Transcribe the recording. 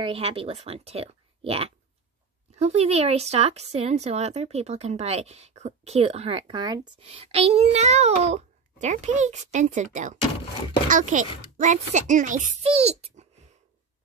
Very happy with one too. Yeah. Hopefully they restock soon so other people can buy cute heart cards. I know! They're pretty expensive though. Okay, let's sit in my seat.